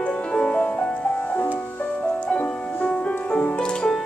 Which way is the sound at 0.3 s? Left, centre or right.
Centre.